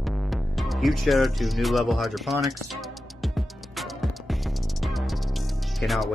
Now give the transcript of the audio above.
Huge shout out to NuLevel Hydroponics. Cannot